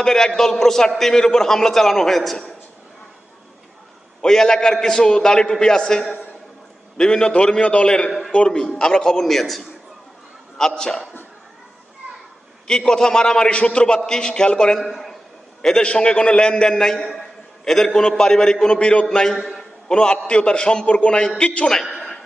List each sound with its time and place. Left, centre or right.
0.0 s a man's voice: centre
4.2 s a man's voice: centre
9.2 s a man's voice: centre
10.6 s a man's voice: centre
12.6 s a man's voice: centre
14.8 s a man's voice: centre
15.8 s a man's voice: left
21.8 s a sound: centre